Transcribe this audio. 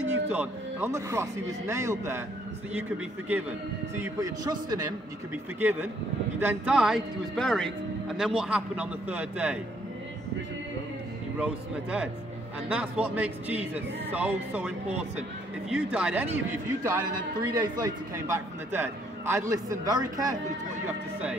You've done. And on the cross, he was nailed there so that you can be forgiven. So you put your trust in him, you can be forgiven. He then died, he was buried, and then what happened on the third day? He rose from the dead. And that's what makes Jesus so, so important. If you died, any of you, if you died and then 3 days later came back from the dead, I'd listen very carefully to what you have to say.